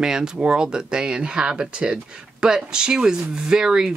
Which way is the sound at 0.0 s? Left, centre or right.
Centre.